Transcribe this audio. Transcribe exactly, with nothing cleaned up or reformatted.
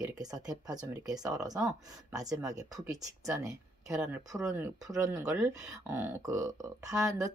이렇게 해서 대파 좀 이렇게 썰어서 마지막에 푸기 직전에 계란을 풀은, 풀었는 걸, 어, 그, 파 넣.